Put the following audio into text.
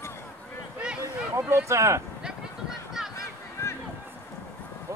Op Lotte!